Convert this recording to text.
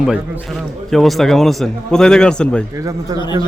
ভাই, কি অবস্থা, কেমন আছেন? কোথায় থেকে আসছেন ভাই?